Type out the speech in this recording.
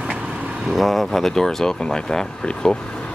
Love how the doors open like that. Pretty cool.